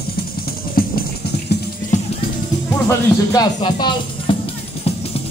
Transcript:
Pure felice in casa,